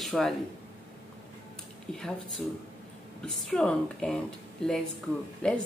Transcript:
You have to be strong and let's go. Let's